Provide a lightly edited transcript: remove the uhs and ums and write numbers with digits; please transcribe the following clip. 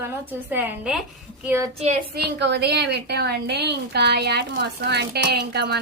చూసేయండి. ఇది వచ్చేసి ఇంకా ఉదయం పెట్టామండి. ఇంకా యాట మోసం అంటే ఇంకా మన.